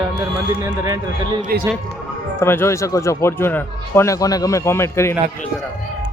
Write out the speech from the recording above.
અંદર મંદિરની અંદર એન્ટર કરી લીધી છે. તમે જોઈ શકો છો ફોર્ચ્યુનર. કોને કોને ગમે કોમેન્ટ કરી નાખજો જરા.